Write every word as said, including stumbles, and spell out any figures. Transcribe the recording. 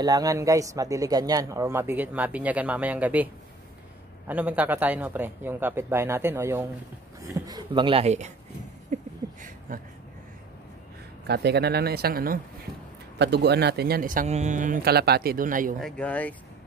Kailangan guys, madiligan yan or mabigyan, mabinyagan mamayang gabi. Ano bang kakatayin mo pre? Yung kapitbahay natin o yung ibang lahi? Katay ka na lang ng isang ano, patuguan natin yan, isang kalapati doon ayo. Hi guys.